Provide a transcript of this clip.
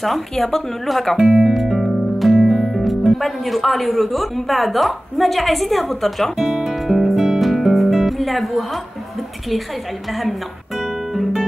كي يهبط نولو هكا، من بعد نديرو aller-retour، ومن بعد ما جا يزيد يهبط درجه. نلعبوها بالتكليخه اللي تعلمناها منا.